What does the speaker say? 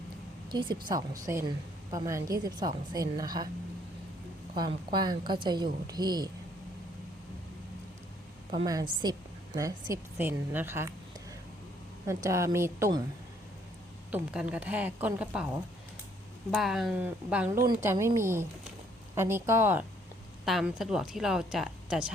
22 เซนประมาณ 22 เซนนะคะ ความกว้างก็จะอยู่ที่ ประมาณ 10 นะ 10 เซนนะคะ มันจะมีตุ่มกันกระแทกก้นกระเป๋า บางรุ่นจะไม่มี อันนี้ก็ตามสะดวกที่เราจะใช้